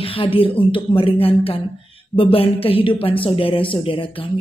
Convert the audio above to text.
Hadir untuk meringankan beban kehidupan saudara-saudara kami.